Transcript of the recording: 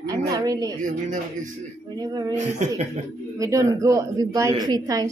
I'm not really. Yeah, we never get sick. We never really sick. We don't go. We buy three times.